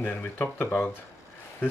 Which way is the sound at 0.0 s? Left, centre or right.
Left.